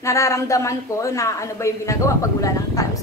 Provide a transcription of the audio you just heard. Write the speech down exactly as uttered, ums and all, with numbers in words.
Nararamdaman ko na ano ba yung ginagawa pag wala ng time.